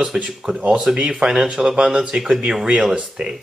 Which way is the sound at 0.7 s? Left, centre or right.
Right.